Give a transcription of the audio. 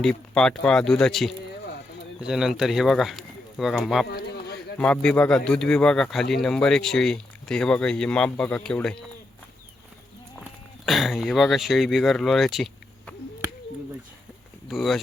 पाट पहा दुधाची. त्याच्यानंतर हे बघा, हे बघा माप, माप बी बघा, दूध बी बघा खाली. नंबर एक शेळी. तर हे बघा, हे माप बघा केवढं आहे. हे बघा शेळी बिगर लोळ्याची, दुधाची.